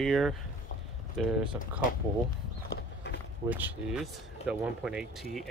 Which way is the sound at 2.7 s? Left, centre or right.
Left.